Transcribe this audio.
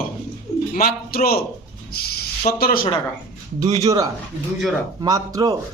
মাত্র 1700 টাকা। দুই জোড়া? দুই জোড়া। মাত্র।